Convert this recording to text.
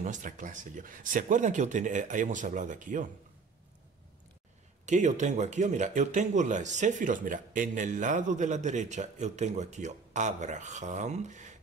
Nuestra clase. Yo. ¿Se acuerdan que hemos hablado aquí? Yo? Que yo tengo aquí? Mira, yo tengo las Sefiros, mira, en el lado de la derecha yo tengo aquí Abraham.